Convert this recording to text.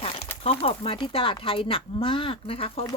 ค่ะเขาหอบมาที่ตลาดไทยหนักมากนะคะเขา